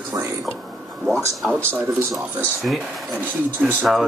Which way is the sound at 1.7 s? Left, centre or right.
Right.